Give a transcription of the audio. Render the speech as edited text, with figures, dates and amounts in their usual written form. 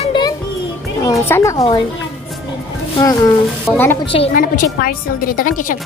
Din. Oh, sana all. Oh, nana po siya parcel diri. Daghan kay siya.